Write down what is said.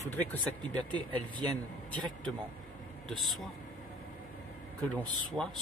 Faudrait que cette liberté, elle vienne directement de soi, que l'on soit.